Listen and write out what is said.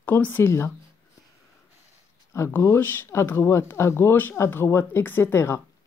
Comme celle-là. À gauche, à droite, à gauche, à droite, etc.